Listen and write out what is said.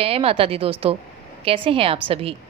जय माता दी दोस्तों, कैसे हैं आप सभी।